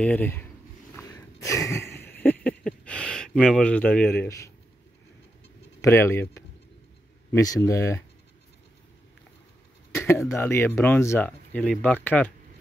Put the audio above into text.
Ne možeš da vjeruješ. Prelijep. Mislim da je, da li je bronza ili bakar.